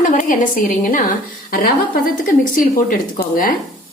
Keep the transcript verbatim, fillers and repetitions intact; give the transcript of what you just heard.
வரைக்கும் என்ன செய்யறீங்கன்னா ரவை பதத்துக்கு மிக்சியில் போட்டு எடுத்துக்கோங்க.